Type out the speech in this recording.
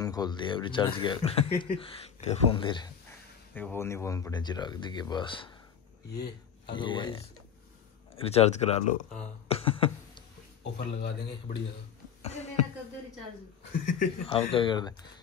खोल दिया, अब रिचार्ज किया। क्या फोन दे रहे? देखो फोन ही फोन पड़े चिराग जी के पास। ये रिचार्ज करा लो। हाँ, ऑफर लगा देंगे बढ़िया। मेरा कर दो रिचार्ज। आप क्या कर दे?